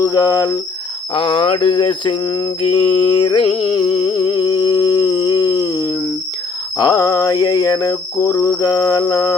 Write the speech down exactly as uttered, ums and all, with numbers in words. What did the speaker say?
கால் ஆடுக செங்கீரை. ஆய எனக்கொரு கால்.